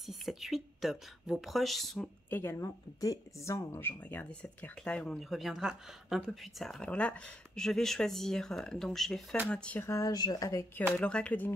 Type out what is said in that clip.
6, 7, 8. Vos proches sont également des anges. On va garder cette carte-là et on y reviendra un peu plus tard. Alors là, je vais choisir, donc je vais faire un tirage avec l'oracle des